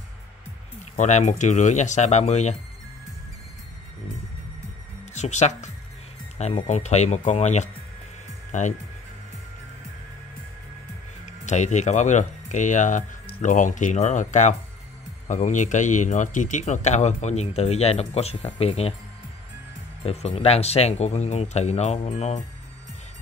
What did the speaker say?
Con này 1,5 triệu nha, size 30 nha. Xuất sắc. Đây, một con thụy, một con nhật. Đấy. Thụy thì các bác biết rồi, cái độ hoàn thiện nó rất là cao và cũng như cái gì nó chi tiết nó cao hơn. Các bác nhìn từ dây nó cũng có sự khác biệt nha. Từ phần đan xen của con thụy nó.